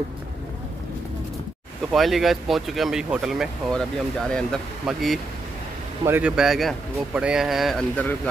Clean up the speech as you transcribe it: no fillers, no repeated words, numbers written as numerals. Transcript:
तो finally guys पहुंच चुके हैं हम होटल में और अभी हम जा रहे हैं अंदर। बाकी हमारे जो बैग हैं वो पड़े हैं अंदर।